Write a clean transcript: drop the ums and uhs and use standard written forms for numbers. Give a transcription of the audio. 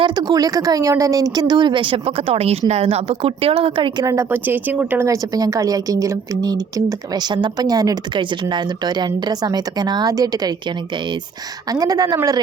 നേരത്തെ കുളിയൊക്കെ കഴിഞ്ഞുകൊണ്ട് തന്നെ എനിക്കെന്തോ ഒരു വിശപ്പൊക്കെ തുടങ്ങിയിട്ടുണ്ടായിരുന്നു. അപ്പോൾ കുട്ടികളൊക്കെ കഴിക്കുന്നുണ്ട്. അപ്പോൾ ചേച്ചിയും കുട്ടികളും കഴിച്ചപ്പോൾ ഞാൻ കളിയാക്കിയെങ്കിലും പിന്നെ എനിക്കും വിശന്നപ്പോൾ ഞാനെടുത്ത് കഴിച്ചിട്ടുണ്ടായിരുന്നു കേട്ടോ. 2:30 സമയത്തൊക്കെ ഞാൻ ആദ്യമായിട്ട് കഴിക്കുകയാണ് ഗൈസ്. അങ്ങനെ തന്നെ നമ്മൾ.